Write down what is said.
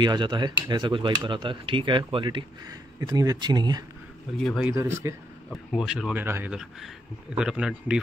भी आ जाता है, ऐसा कुछ वाइपर आता है, ठीक है, क्वालिटी इतनी भी अच्छी नहीं है। और ये भाई इधर इसके वॉशर वगैरह है, इधर अपना।